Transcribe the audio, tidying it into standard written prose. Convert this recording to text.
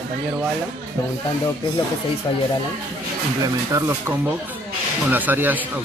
Compañero Alan, preguntando qué es lo que se hizo ayer, Alan. Implementar los combos con las áreas.